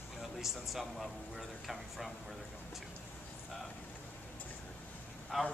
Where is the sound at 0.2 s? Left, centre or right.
Centre.